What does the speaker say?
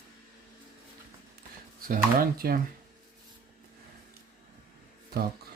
Це гарантія. Так.